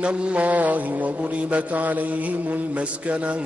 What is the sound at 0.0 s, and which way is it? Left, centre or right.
Mantra, right.